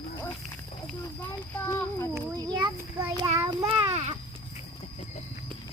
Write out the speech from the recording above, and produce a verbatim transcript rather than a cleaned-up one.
ดูบ้านต่อหูยักษ์ก็ยาวมาก